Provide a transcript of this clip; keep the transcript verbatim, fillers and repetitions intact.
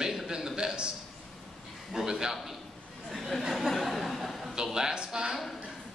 May have been the best, were without me. The last five?